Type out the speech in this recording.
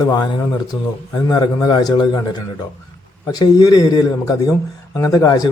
വാഹനങ്ങൾ നിർത്തുന്നു, അതിൽ നിന്ന് ഇറങ്ങുന്ന കാഴ്ചകളൊക്കെ കണ്ടിട്ടുണ്ട് കേട്ടോ. പക്ഷേ ഈ ഒരു ഏരിയയിൽ നമുക്കധികം അങ്ങനത്തെ കാഴ്ചകൾ.